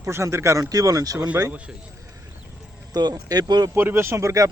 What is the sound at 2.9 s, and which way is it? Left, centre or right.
Speech, right.